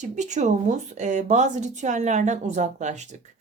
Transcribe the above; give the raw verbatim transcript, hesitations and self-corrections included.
Birçoğumuz e, bazı ritüellerden uzaklaştık.